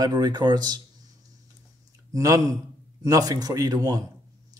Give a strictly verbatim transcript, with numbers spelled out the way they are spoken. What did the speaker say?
Library cards. None, nothing for either one.